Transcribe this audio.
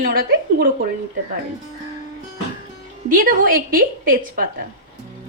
নোড়াতে গুঁড়ো করে নিতে পারেন। দিয়ে দেবো একটি তেজপাতা।